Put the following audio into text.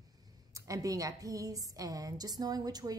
And being at peace and just knowing which way